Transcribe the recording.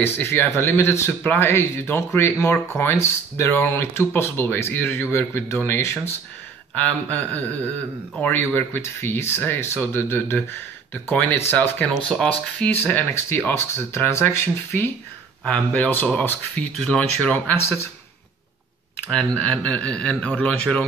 If you have a limited supply, you don't create more coins, there are only two possible ways. Either you work with donations, or you work with fees. So the coin itself can also ask fees. NXT asks a transaction fee, but also ask fee to launch your own asset and or launch your own.